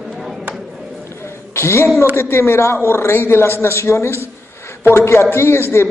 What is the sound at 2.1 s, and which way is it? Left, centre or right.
A man's voice, left.